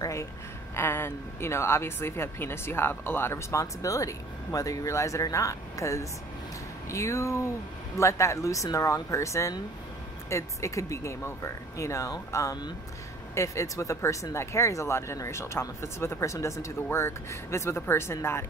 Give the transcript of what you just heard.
Right? And, you know, obviously if you have penis, you have a lot of responsibility, whether you realize it or not, because you let that loose in the wrong person, it could be game over, you know? If it's with a person that carries a lot of generational trauma, if it's with a person who doesn't do the work, if it's with a person that